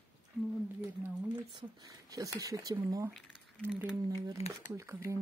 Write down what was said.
Ну вот дверь на улицу. Сейчас еще темно. Время, наверное, сколько времени?